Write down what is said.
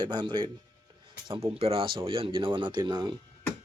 500, 10 piraso. Yan, ginawa natin ng